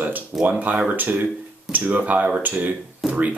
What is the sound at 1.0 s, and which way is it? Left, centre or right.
Speech, right.